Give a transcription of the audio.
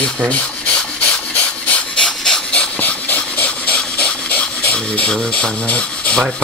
Okay. There you go. Bye.